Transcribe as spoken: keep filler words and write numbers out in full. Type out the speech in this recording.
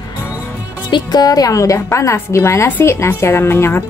Speaker yang mudah panas gimana sih? Nah, cara